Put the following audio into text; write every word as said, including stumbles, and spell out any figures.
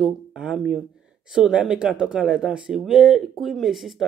Amio. So now make her talk like that. Say where Queen May sister.